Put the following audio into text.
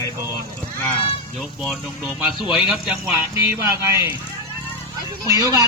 บอลต้นกล้ายกบอลโด่งๆมาสวยครับจังหวะนี้ว่าไง มีโอกาส